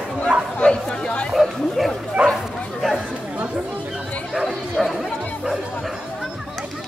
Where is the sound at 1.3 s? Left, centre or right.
Centre.